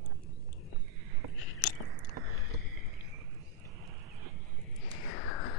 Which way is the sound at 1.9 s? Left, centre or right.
Right.